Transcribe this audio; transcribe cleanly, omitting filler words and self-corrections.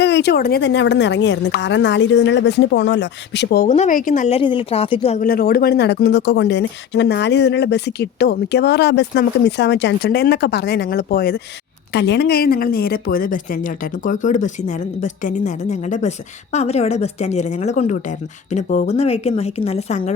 കഴിച്ച ഉടനെ തന്നെ അവിടെ നിന്ന് ഇറങ്ങിയായിരുന്നു. കാരണം 4:20-നുള്ള ബസ്സിന് പോകണമല്ലോ. പക്ഷേ പോകുന്ന വഴിക്ക് നല്ല രീതിയിൽ ട്രാഫിക്കും അതുപോലെ റോഡ് പണി നടക്കുന്നതൊക്കെ കൊണ്ട് തന്നെ ഞങ്ങൾ 4:20-നുള്ള ബസ് കിട്ടുമോ, മിക്കവാറും ആ ബസ് നമുക്ക് മിസ്സാവാൻ ചാൻസ് ഉണ്ട് എന്നൊക്കെ പറഞ്ഞാൽ ഞങ്ങൾ പോയത്. കല്യാണം കഴിഞ്ഞ് ഞങ്ങൾ നേരെ പോയത് ബസ് സ്റ്റാൻഡിലോട്ടായിരുന്നു. കോഴിക്കോട് ബസ് സ്റ്റാൻഡിൽ നിന്നായിരുന്നു ഞങ്ങളുടെ ബസ്. അപ്പോൾ അവരവിടെ ബസ് സ്റ്റാൻഡിൽ വരെ ഞങ്ങൾ കൊണ്ടുവിട്ടായിരുന്നു. പിന്നെ പോകുന്ന വഴിക്ക് മഹിക്ക് നല്ല സങ്കടം.